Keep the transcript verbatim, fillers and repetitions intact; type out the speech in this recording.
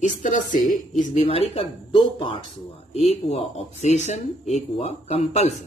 इस तरह से इस बीमारी का दो पार्ट्स हुआ, एक हुआ ऑब्सेशन, एक हुआ कंपल्सन।